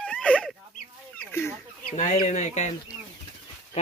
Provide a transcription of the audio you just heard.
नाही रे, नाही काय.